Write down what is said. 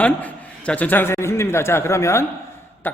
자, 전창 선생님 힘냅니다. 자, 그러면 딱.